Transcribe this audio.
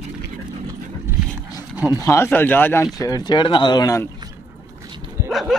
ماسل جا جان چھیڑ چھیڑ نال ہونا۔